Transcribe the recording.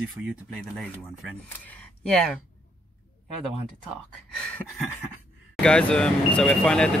For you to play the lazy one, friend. Yeah, you're the one to talk. Guys, so we're finally at the